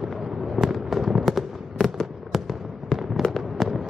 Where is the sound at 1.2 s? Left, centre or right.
Centre.